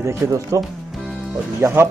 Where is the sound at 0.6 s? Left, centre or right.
Centre.